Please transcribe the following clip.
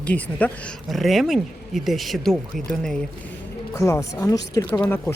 Дійсно, да? Ремень іде ще довгий до неї. Клас. А ну ж скільки вона коштує?